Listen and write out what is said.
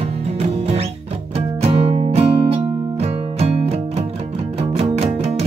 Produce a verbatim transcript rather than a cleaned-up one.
(no speech)